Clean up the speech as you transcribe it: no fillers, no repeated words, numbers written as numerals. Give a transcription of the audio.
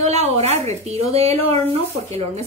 La hora, retiro del horno porque el horno